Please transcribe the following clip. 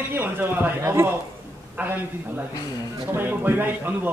के भन्छ उहाँलाई अब आगामी दिनको लागि तपाईँको वैवाहिक अनुभव?